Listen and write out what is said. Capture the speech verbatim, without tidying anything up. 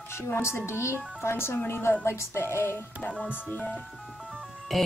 She wants the D. Find somebody that likes the A, that wants the A.